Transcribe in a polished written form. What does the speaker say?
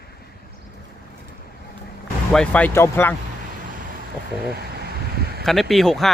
ไวไฟจอมพลัง โอ้โห คันนี้ปี 65